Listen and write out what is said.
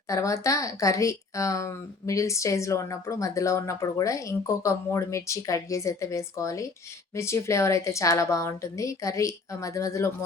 తర్వాత curry middle స్టేజ్లో ఉన్నప్పుడు, మధ్యలో ఉన్నప్పుడు కూడా ఇంకొక 3 మిర్చి కట్ చేసి అయితే వేసుకోవాలి. మిర్చి ఫ్లేవర్ అయితే చాలా బాగుంటుంది. కర్రీ మధ్య మధ్యలో.